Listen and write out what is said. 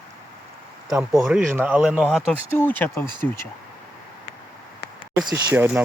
Там погрижена, але нога товстюча, товстюча. Ось іще одна.